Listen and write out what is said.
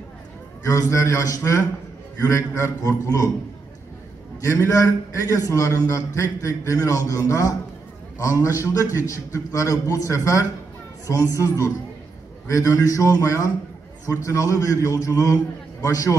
Gözler yaşlı, yürekler korkulu. Gemiler Ege sularında tek tek demir aldığında anlaşıldı ki çıktıkları bu sefer sonsuzdur ve dönüşü olmayan fırtınalı bir yolculuğun başı.